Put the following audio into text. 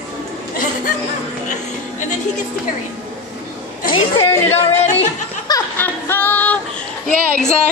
And then he gets to carry it. He's carrying it already. Yeah, exactly.